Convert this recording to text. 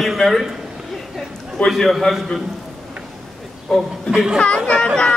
You married? Where's your husband? Oh.